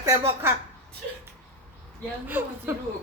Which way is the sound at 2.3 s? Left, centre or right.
Right.